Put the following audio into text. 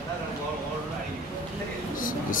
So this